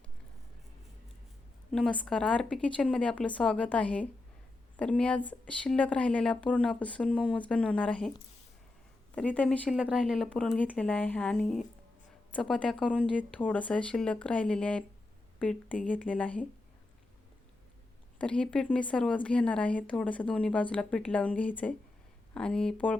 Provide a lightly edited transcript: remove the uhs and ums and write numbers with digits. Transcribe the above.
नमस्कार, RP किचनमध्ये आपलं स्वागत आहे. तर मी आज शिल्लक राहिलेल्या पुरणापासून मोमोज बनवणार आहे. तर इथे मी शिल्लक राहिलेलं पुरण घेतलेलं आहे आणि चपात्या करून जे थोडंसं शिल्लक राहिलेले आहे पीठ ते घेतलेलं आहे. तर हे पीठ मी सर्वच घेणार आहे. थोडंसं दोन्ही बाजूला पीठ लावून घ्यायचं आहे आणि पोळ.